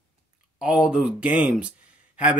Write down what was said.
All those games have